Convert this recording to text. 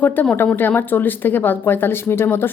করতে মোটামুটি আমার 40 থেকে 45 মিনিটের মতো।